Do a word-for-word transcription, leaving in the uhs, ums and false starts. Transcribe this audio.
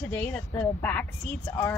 Today that the back seats are